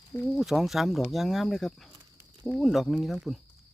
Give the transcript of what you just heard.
โอ้ สองสามดอกอย่างงามเลยครับ โอ้ ดอกหนึ่งอยู่ทางพุ้น